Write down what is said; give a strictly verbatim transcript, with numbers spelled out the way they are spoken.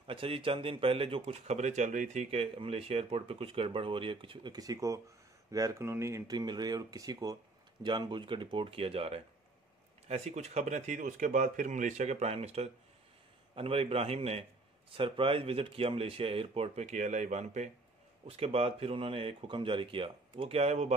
अच्छा जी, चंद दिन पहले जो कुछ खबरें चल रही थी कि मलेशिया एयरपोर्ट पे कुछ गड़बड़ हो रही है, कुछ किसी को गैर कानूनी एंट्री मिल रही है और किसी को जानबूझकर डिपोर्ट किया जा रहा है, ऐसी कुछ खबरें थी। तो उसके बाद फिर मलेशिया के प्राइम मिनिस्टर अनवर इब्राहिम ने सरप्राइज़ विज़िट किया मलेशिया एयरपोर्ट पे के L I one पे। उसके बाद फिर उन्होंने एक हुक्म जारी किया। वो क्या है वो।